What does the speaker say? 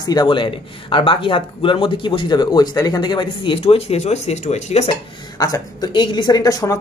CAANA। আর বাকি হাতগুলোর মধ্যে কি বসে যাবে? OH। তাহলে এখান থেকে পাইতেছি CH2OH, CHOH, CH2OH, ঠিক আছে। আচ্ছা, তো এই গ্লিসারিনটা শনাক্ত।